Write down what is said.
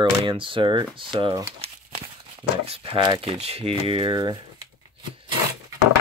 Early insert. So next package here.